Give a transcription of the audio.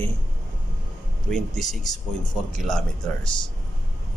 26.4 kilometers.